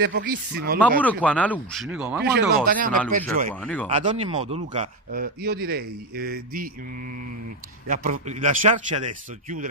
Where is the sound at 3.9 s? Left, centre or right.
Centre.